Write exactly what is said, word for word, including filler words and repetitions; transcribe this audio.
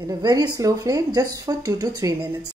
In a very slow flame, just for two to three minutes.